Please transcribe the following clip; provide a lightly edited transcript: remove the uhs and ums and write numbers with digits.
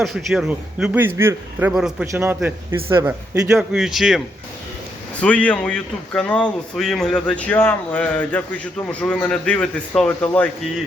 Першу чергу, будь-який збір треба розпочинати із себе. І дякуючи своєму YouTube каналу, своїм глядачам, дякуючи тому, що ви мене дивитесь, ставите лайки і